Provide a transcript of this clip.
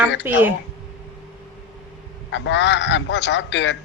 3 ปี บ่ อัน พ.ศ. เกิด